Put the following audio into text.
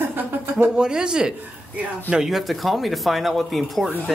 Well, what is it? Yeah. No, you have to call me to find out what the important thing.